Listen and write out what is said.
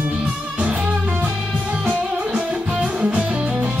(no speech)